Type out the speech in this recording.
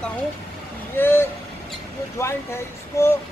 हूँ कि ये जो ज्वाइंट है इसको।